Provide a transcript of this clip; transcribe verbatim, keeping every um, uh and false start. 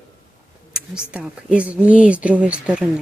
Ось так, і з однієї, і з другої сторони.